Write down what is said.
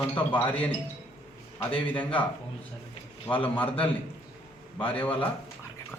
సొంత భార్యని, అదేవిధంగా వాళ్ళ మర్దల్ని, భార్య వాళ్ళ.